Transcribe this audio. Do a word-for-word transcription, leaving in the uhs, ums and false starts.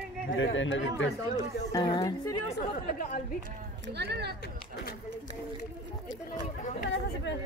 Dead end na dito. Ah. Seryoso ba talaga, Alvic? Ano natin? Ito na yung... Ito na sa si.